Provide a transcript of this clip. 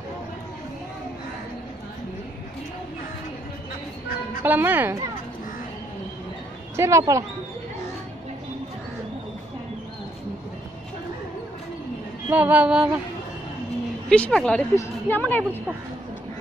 போலாமா? சரி வா போலாம். வா வா வா வா. ஃபிஷ் பார்க்கலாம். அப்படியே ஃபிஷ். அம்மா கை பிடிச்சிக்கோ.